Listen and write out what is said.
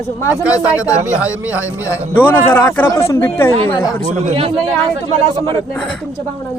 काय माझं म्हणणं ऐका. सांगत आहे, मी आहे, मी आहे, मी आहे. 2011 पासून बिबट्या आहे परिसरामध्ये. मी नाही आहे तुम्हाला असं म्हणत नाही, मला तुमच्या भावना.